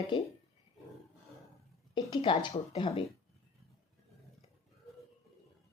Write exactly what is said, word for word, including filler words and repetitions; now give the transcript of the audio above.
একটি কাজ করতে হবে।